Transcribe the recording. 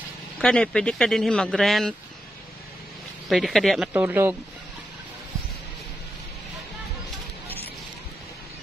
Kani pwede ka din mag-rent. Pwede ka diya matulog.